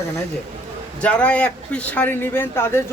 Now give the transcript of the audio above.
এই যে যারা এক পিস শাড়ি নেবেন তাদের।